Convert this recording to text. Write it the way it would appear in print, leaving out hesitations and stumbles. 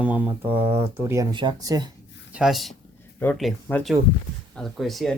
આમાં તો તુરિયાનું શાક છે, છાશ, રોટલી, મરચું. આ કોઈ છે.